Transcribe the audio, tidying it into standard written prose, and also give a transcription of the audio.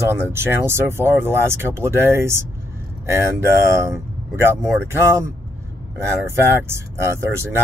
On the channel so far over the last couple of days, and we got more to come. Matter of fact, Thursday night.